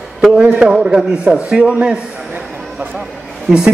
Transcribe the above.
Todas estas organizaciones.